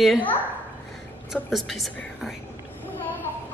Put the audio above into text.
What's up with this piece of hair? All right.